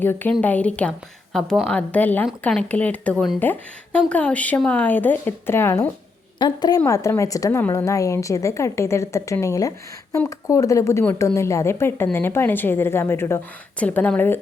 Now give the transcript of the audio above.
ഒക്കെ ഉണ്ടായിരിക്കാം. അപ്പോൾ അതെല്ലാം കണക്കിലെടുത്തുകൊണ്ട് നമുക്ക് ആവശ്യമായത് എത്രയാണോ അത്രയും മാത്രം വെച്ചിട്ട് നമ്മളൊന്ന് അയൺ ചെയ്ത് കട്ട് ചെയ്തെടുത്തിട്ടുണ്ടെങ്കിൽ നമുക്ക് കൂടുതൽ ബുദ്ധിമുട്ടൊന്നുമില്ലാതെ പെട്ടെന്ന് തന്നെ പണി ചെയ്തെടുക്കാൻ പറ്റുമോ. ചിലപ്പോൾ നമ്മൾ